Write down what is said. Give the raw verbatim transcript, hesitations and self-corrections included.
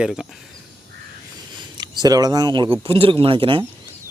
இருக்கும். சரி, அவ்வளோதாங்க. உங்களுக்கு புரிஞ்சிருக்கும்னு நினைக்கிறேன்.